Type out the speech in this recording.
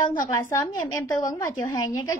Đơn thật là sớm nha em tư vấn và chịu hàng nha các.